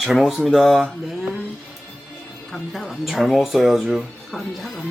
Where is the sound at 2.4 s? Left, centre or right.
Centre.